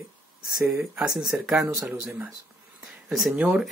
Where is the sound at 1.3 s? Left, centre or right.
Right.